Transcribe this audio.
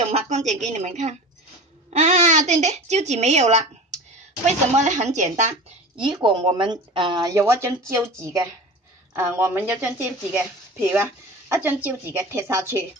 抹乾淨給你們看。啊，對對，膠紙沒有了。為什麼呢？很簡單，如果我們有一張膠紙嘅，我們有張膠紙嘅，譬如話一張膠紙嘅貼下去。